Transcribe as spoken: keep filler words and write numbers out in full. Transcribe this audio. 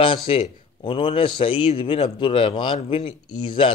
से, उन्होंने सईद बिन अब्दुर्रहमान बिन ईज़ा।